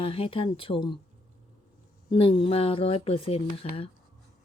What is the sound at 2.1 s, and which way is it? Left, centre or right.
Speech, left.